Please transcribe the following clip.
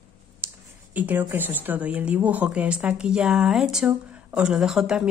Y creo que eso es todo. Y el dibujo que está aquí ya hecho, os lo dejo también.